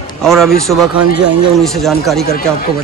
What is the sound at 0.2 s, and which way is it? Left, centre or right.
Speech, centre.